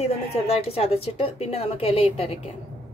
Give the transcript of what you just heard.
ഇതൊന്ന് ചെറുതായിട്ട് ചതച്ചിട്ട് പിന്നെ നമുക്ക് ഇലയിട്ടരയ്ക്കാം.